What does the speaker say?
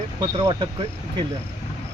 पत्र वाटप केलं.